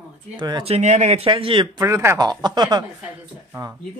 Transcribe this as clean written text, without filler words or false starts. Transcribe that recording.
对，今天这个天气不是太好。还得买30寸。啊。